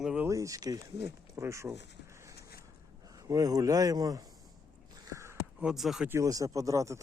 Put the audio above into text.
Невеличкий, ну, пройшов. Ми гуляємо. От захотілося подрати.